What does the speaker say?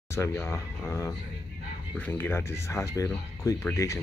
What's up, y'all? We finna get out this hospital. Quick prediction.